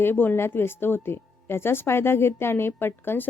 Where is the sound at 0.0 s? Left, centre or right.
Left.